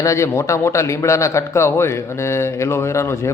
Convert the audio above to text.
એના જે મોટા મોટા લીમડાના કટકા હોય અને એલોવેરાનો જે